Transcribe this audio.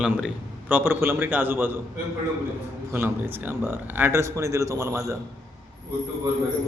Phulambri, proper Phulambri का आजूबाजू? फुलंब्रीच का? बरं. ॲड्रेस कोणी दिलं तुम्हाला माझा?